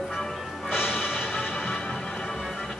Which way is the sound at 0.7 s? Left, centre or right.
Left.